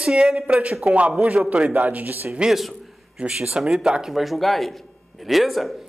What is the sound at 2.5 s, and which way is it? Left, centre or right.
Speech, centre.